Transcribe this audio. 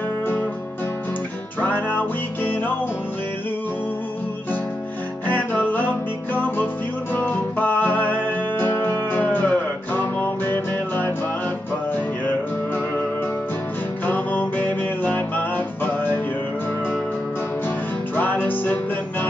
Try now, we can only lose, and our love become a funeral pyre. Come on, baby, light my fire. Come on, baby, light my fire. Try to set the night.